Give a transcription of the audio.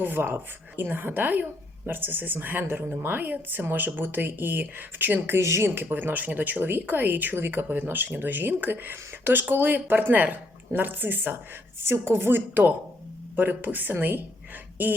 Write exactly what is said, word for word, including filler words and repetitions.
І нагадаю, нарцисизм гендеру немає. Це може бути і вчинки жінки по відношенню до чоловіка, і чоловіка по відношенню до жінки. Тож, коли партнер нарциса цілковито переписаний і